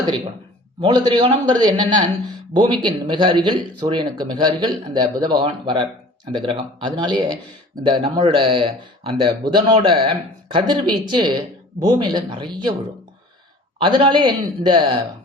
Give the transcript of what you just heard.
திரிகோணம். மூல திரிகோணம்ங்கிறது என்னென்னா, பூமிக்கு மிக அருகில், சூரியனுக்கு மிக அருகில் அந்த புத பகவான் வரார், அந்த கிரகம். அதனாலேயே இந்த நம்மளோட அந்த புதனோட கதிர்வீச்சு பூமியில் நிறைய விழும். அதனாலே இந்த